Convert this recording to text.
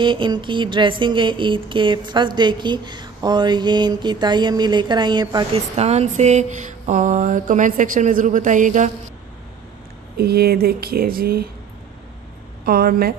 ये इनकी ड्रेसिंग है ईद के फर्स्ट डे की और ये इनकी ताई अम्मी लेकर आई हैं पाकिस्तान से। और कमेंट सेक्शन में ज़रूर बताइएगा। ये देखिए जी, और मैं।